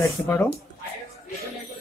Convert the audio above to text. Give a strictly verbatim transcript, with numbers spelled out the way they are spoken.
দেখতে পারো।